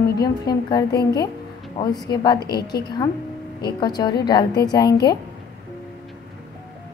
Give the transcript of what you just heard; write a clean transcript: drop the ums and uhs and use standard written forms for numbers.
Medium flame कर देंगे और इसके बाद एक एक हम एक कचौरी डालते जाएंगे।